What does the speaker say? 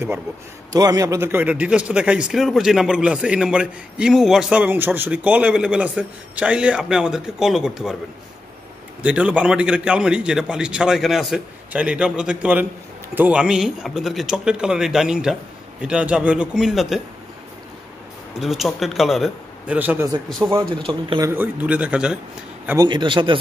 পারবো। তো আমি আপনাদেরকে এটা ডিটেলসটা দেখাই। স্ক্রিনের উপর যে নাম্বারগুলো আছে এই নাম্বারে ইমো, হোয়াটসঅ্যাপ এবং সরাসরি কল অ্যাভেলেবেল আছে, চাইলে আপনি আমাদেরকে কলও করতে পারবেন। তো এটা হলো বার্মাটিকের একটি আলমারি, যেটা পালিশ ছাড়া এখানে আছে, চাইলে এটা আপনারা দেখতে পারেন। তো আমি আপনাদেরকে চকলেট কালারের এই ডাইনিংটা, এটা যাবে হলো কুমিল্লাতে। এটা হলো চকলেট কালারের, এটার সাথে আছে একটি সোফা যেটা চকলেট কালারের ওই দূরে দেখা যায়, এবং এটার সাথে আছে।